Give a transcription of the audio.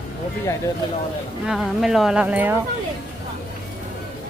โอ้พี่ใหญ่เดินไปรอเลยเหรอ ไม่รอเราแล้ว